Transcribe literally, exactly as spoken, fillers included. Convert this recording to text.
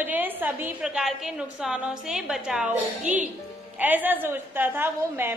मुझे सभी प्रकार के नुकसानों से बचाओगी, ऐसा सोचता था वो मैम।